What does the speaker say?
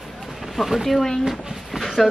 What we're doing. So